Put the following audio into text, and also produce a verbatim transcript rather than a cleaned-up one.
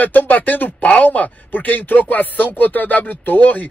Estão batendo palma porque entrou com ação contra a W Torre.